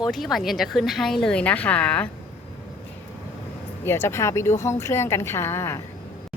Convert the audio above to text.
ที่หวานเย็นจะขึ้นให้เลยนะคะ เดี๋ยวจะพาไปดูห้องเครื่องกันค่ะ